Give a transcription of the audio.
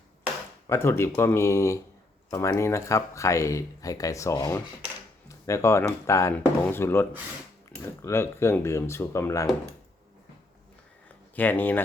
วัตถุดิบก็มีประมาณนี้นะครับ ไข่ไก่2แล้วก็น้ำตาลผงชูรส และเครื่องดื่มชูกำลัง แค่นี้นะ